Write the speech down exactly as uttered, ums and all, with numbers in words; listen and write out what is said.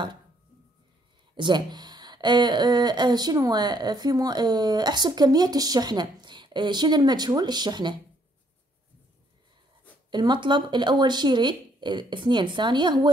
زين، آه آه شنو في مو آه احسب كمية الشحنة. آه شنو المجهول؟ الشحنة. المطلب الأول شي يريد اثنين ثانية هو.